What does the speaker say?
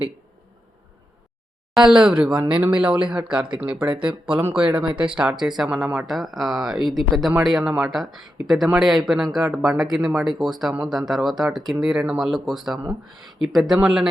Hello everyone, నేను మీ lovely heart కార్తిక్ని. ఇప్పుడైతే పొలం కోయడం అయితే స్టార్ట్ చేసామన్నమాట. ఇది పెద్ద మడి అన్నమాట. ఈ పెద్ద మడి అయిపోయినాక అటు బండ కింది మడి కోస్తాము. దాని తర్వాత అటు కింది రెండు మళ్ళు కోస్తాము. ఈ పెద్ద మళ్ళని.